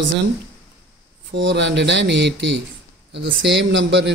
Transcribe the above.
480. The same number.